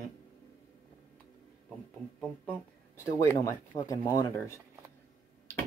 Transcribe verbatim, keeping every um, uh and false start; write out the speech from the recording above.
Bum, bum, bum, bum. Still waiting on my fucking monitors.